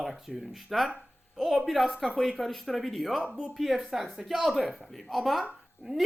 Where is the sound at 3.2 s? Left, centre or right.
Centre.